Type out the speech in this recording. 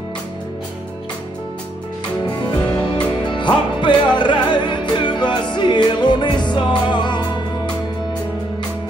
Happea räytyvä sieluni saa.